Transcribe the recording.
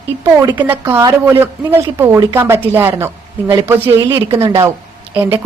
ഇപ്പൊ ഓടിക്കുന്ന കാറ് പോലും നിങ്ങൾക്കിപ്പോ ഓടിക്കാൻ പറ്റില്ലായിരുന്നു. നിങ്ങളിപ്പോ ജയിലിൽ ഇരിക്കുന്നുണ്ടാവും. എന്റെ.